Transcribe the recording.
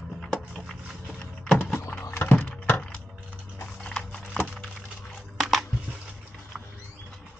Going on.